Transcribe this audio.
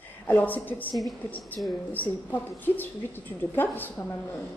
Alors, ces huit petites, c'est pas petites, huit études de cas qui sont quand même.